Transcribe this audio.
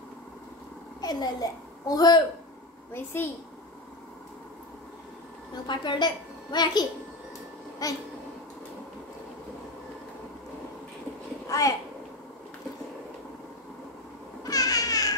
Ele morreu. Venci. Não vai perder. Vem aqui. Vem. Ah, é.